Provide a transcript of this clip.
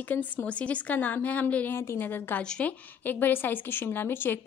Chicken समोसी जिसका नाम है। हम ले रहे हैं 3 अदद गाजरें, एक बड़े साइज़ की शिमला मिर्च, एक।